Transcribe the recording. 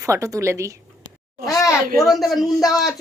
Photo তুলে দিই। হ্যাঁ, ফোড়ন দেবে, নুন দেওয়া আছে।